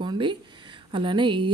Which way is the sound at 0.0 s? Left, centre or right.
Centre.